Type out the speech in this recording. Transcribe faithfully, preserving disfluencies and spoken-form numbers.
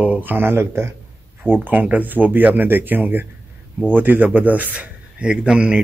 खाना लगता है, फूड काउंटर्स, वो भी आपने देखे होंगे। बहुत ही ज़बरदस्त, एकदम नीट।